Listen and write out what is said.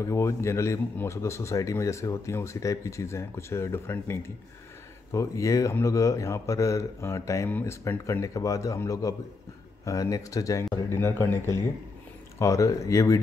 क्योंकि वो generally most of the society में जैसे होती हैं उसी टाइप की चीज़ें हैं, कुछ डिफरेंट नहीं थी। तो ये हम लोग यहाँ पर टाइम स्पेंड करने के बाद हम लोग अब नेक्स्ट जाएंगे डिनर करने के लिए। और ये वीडियो।